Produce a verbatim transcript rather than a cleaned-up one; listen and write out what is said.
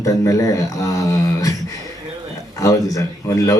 ಅಂತಂದಮೇಲೆ ಹೌದು ಸರ್, ಒಂದು ಲವ್.